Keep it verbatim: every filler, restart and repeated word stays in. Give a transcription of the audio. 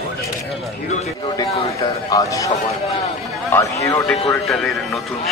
Hero decorator আজ সবার প্রিয়। আর হিরো ডেকোরেটরের নতুন।